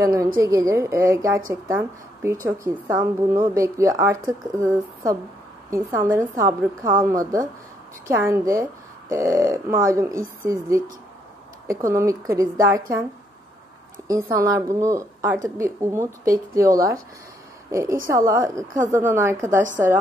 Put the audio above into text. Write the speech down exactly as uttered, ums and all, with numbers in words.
An önce gelir. E, gerçekten birçok insan bunu bekliyor. Artık e, sab- insanların sabrı kalmadı, tükendi. E, malum işsizlik, ekonomik kriz derken insanlar bunu artık bir umut bekliyorlar. E, İnşallah kazanan arkadaşlara.